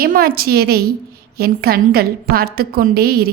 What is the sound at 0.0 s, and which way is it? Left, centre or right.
A woman's voice, right.